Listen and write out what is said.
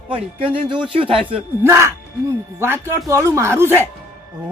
પણ ઈકન જઈને જોવું શું થાય છે? ના, વાત કરો, ટોલું મારું છે.